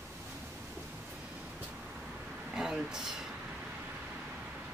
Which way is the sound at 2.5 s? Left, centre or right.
Centre.